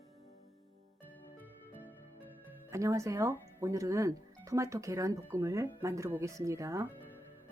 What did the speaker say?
안녕하세요. 오늘은 토마토 계란 볶음을 만들어 보겠습니다.